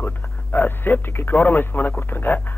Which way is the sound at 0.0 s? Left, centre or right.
Left.